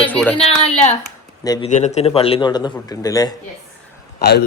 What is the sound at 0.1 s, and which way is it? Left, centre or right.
Speech, centre.